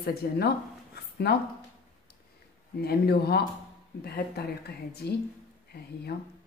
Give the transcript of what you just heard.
ديالنا خصنا نعملوها بهذه الطريقة هذه، ها هي.